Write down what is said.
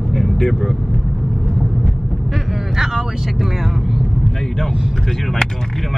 And Deerbrook. I always check the mail. No, you don't, because you didn't like going. You didn't.